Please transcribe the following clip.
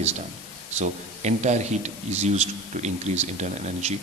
Is done. So entire heat is used to increase internal energy.